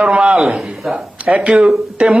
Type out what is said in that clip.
Normal. É que tem.